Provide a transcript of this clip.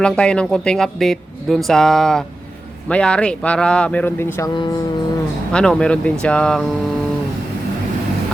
Lang tayo ng konting update dun sa may-ari para meron din siyang.